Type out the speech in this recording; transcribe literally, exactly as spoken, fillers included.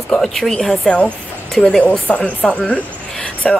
Got to treat herself to a little something something. So.